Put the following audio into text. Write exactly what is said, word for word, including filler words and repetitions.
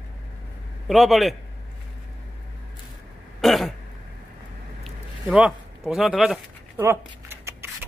이리 와, 빨리. 이리 와. 동생한테 가자. 이리 와.